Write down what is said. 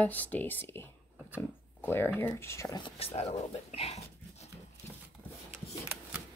Stacy. Got some glare here. Just try to fix that a little bit.